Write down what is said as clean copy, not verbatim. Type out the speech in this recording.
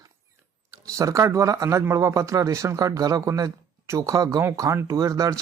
સરકાર દ્વારા અનાજ મળવાપાત્ર રેશન કાર્ડ ધારકોને ચોખા, ઘઉં, ખાંડ, તુવેર દાળ.